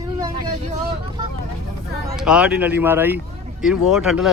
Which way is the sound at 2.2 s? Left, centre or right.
Centre.